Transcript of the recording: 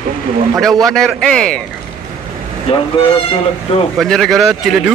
Ada One RE Jonggo Ciledug. Banjarnegara Ciledug.